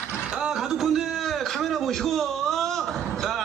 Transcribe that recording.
자, 가족분들 카메라 보시고. 자.